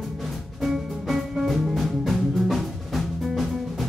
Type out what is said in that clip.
(no speech)